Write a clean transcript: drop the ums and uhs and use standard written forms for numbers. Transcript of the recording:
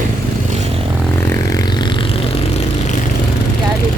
Jollibee.